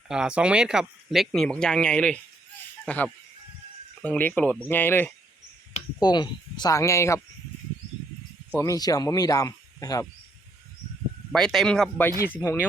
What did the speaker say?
2 เมตรครับเหล็กนี่บักยางไงเลย นะครับ เบิ่งเหล็กกระโหลดบักไงเลย โครงสร้างไงครับ บ่มีเชื่อมบ่มีดามนะครับ ใบเต็มครับใบ26 นิ้ว